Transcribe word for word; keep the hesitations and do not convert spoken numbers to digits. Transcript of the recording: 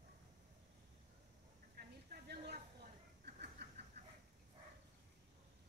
A Camila tá vendo lá fora.